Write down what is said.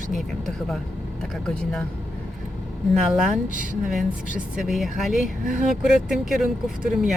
Nie wiem, to chyba taka godzina na lunch, no więc wszyscy wyjechali akurat w tym kierunku, w którym ja.